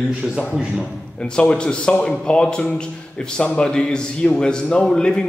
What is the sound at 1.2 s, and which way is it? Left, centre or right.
A man's voice, centre.